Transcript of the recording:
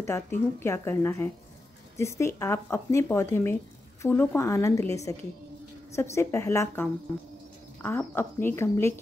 बताती हूँ क्या करना है जिससे आप अपने पौधे में फूलों का आनंद ले सकें। सबसे पहला काम, आप अपने गमले।